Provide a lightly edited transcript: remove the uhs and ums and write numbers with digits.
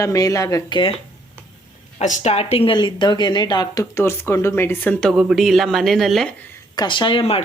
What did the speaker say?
ಮೇಲಾಗಕ್ಕೆ. ಅದು ಸ್ಟಾರ್ಟಿಂಗಲ್ಲಿ ಇದ್ದಾಗೇನೆ ಡಾಕ್ಟ್ರಿಗೆ ತೋರಿಸ್ಕೊಂಡು ಮೆಡಿಸನ್ ತೊಗೊಬಿಡಿ, ಇಲ್ಲ ಮನೆಯಲ್ಲೇ ಕಷಾಯ.